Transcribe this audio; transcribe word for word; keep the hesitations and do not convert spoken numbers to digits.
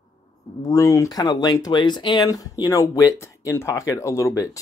room kind of lengthways and, you know, width in pocket a little bit.